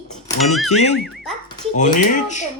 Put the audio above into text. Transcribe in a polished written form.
12, 13.